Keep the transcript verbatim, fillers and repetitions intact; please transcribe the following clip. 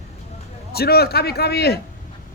진호 까비 까비.